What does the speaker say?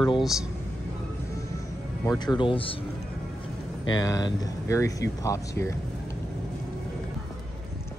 Turtles, more turtles, and very few pops here.